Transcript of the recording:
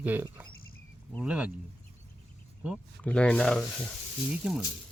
ગયો. લેવા ગયો. લઈને આવે છે. એ કેમ?